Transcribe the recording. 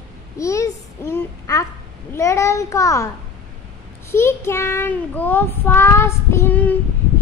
Is in a little car. He can go fast in.